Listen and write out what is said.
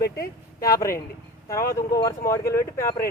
పెట్టి పేపర్ వేయండి. తర్వాత ఇంకో వరుస మామిడికాయలు పెట్టి పేపర్ వేయండి.